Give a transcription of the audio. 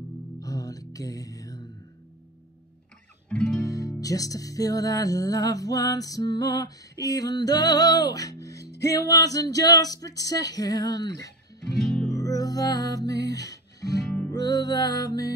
All again. Just to feel that love once more, even though it wasn't just pretend. Revive me, revive me.